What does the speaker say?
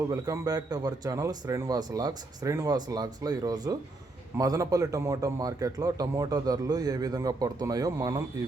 Welcome back to our channel Srinivas vlogs. Srinivas లాక్స్లో ఈరోజు Madanapalle tomato మార్కెట్లో tomato ధరలు ఏ విధంగా పడుతున్నాయో మనం ఈ